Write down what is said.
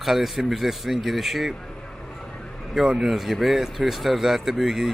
Kalesi Müzesi'nin girişi gördüğünüz gibi turistler özellikle büyük ilgi.